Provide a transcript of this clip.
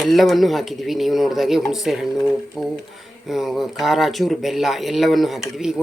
ಎಲ್ಲವನ್ನು ಹಾಕಿದ್ವಿ. ನೀವು ನೋಡಿದಾಗೆ ಹುಣಸೆ ಹಣ್ಣು, ಉಪ್ಪು, ಖಾರ, ಚೂರು ಬೆಲ್ಲ ಎಲ್ಲವನ್ನು ಹಾಕಿದ್ವಿ. ಈಗ.